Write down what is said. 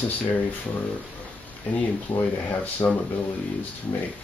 Necessary for any employee to have some abilities to make.